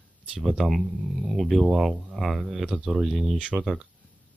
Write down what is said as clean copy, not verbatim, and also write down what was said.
Типа там убивал, а этот вроде ничего так.